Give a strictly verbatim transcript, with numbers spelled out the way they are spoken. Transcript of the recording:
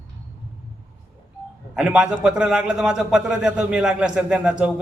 आणि माझं पत्र लागलं तर माझं पत्र देतो मी, लागलं असेल त्यांना चौक.